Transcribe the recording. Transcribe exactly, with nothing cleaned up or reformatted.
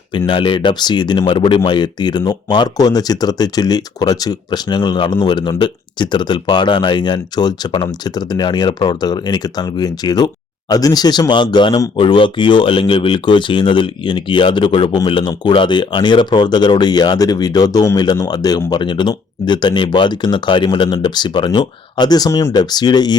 പിന്നാലെ ഡബ്സി ഇതിന് മറുപടിയുമായി എത്തിയിരുന്നു. മാർക്കോ എന്ന ചിത്രത്തെ ചൊല്ലി കുറച്ച് പ്രശ്നങ്ങൾ നടന്നു വരുന്നുണ്ട്. ചിത്രത്തിൽ പാടാനായി ഞാൻ ചോദിച്ച പണം ചിത്രത്തിന്റെ അണിയറ പ്രവർത്തകർ എനിക്ക് നൽകുകയും ചെയ്തു. അതിനുശേഷം ആ ഗാനം ഒഴിവാക്കുകയോ അല്ലെങ്കിൽ വിൽക്കുകയോ ചെയ്യുന്നതിൽ എനിക്ക് യാതൊരു കുഴപ്പവുമില്ലെന്നും കൂടാതെ അണിയറ പ്രവർത്തകരോട് യാതൊരു വിരോധവുമില്ലെന്നും അദ്ദേഹം പറഞ്ഞിരുന്നു. ഇത് തന്നെ ബാധിക്കുന്ന കാര്യമല്ലെന്നും ഡബ്സി പറഞ്ഞു. അതേസമയം ഡബ്സിയുടെ ഈ